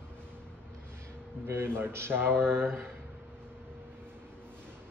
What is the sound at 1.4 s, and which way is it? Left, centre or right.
Speech, right.